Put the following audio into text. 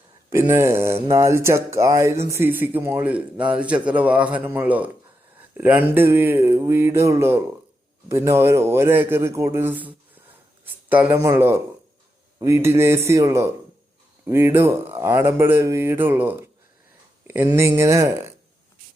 പിന്നെ 1000 CCക്ക് മുകളിൽ 4 ചക്ര വാഹനമുള്ളവർ, 2 വീടുള്ളവർ, പിന്നെ ഒരേക്കറിൽ കൂടുതൽ സ്ഥലമുള്ളവർ, വീട്ടിൽ AC ഉള്ളവർ, വീട് ആഡംബര വീടുള്ളവർ എന്നിങ്ങനെ.